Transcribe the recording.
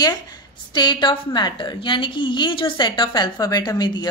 State of matter, यानी कि ये जो set of alphabet हमें दिया।